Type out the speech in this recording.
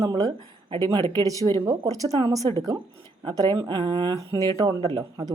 നമ്മൾ അടി മടക്കിയടിച്ച് വരുമ്പോൾ കുറച്ച് താമസം എടുക്കും, അത്രയും നീട്ടമുണ്ടല്ലോ.